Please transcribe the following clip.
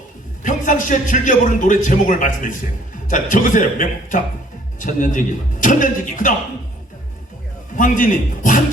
평상시에 즐겨 부르는 노래 제목을 말씀해 주세요. 자, 적으세요. 메모. 자, 천년지기. 천년지기. 그다음 황진이.